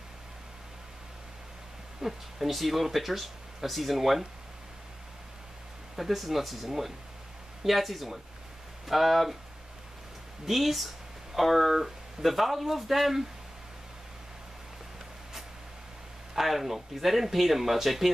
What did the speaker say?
And you see little pictures of season 1. But this is not season 1. Yeah, it's season 1. These are, the value of them, I don't know, because I didn't pay them much. I paid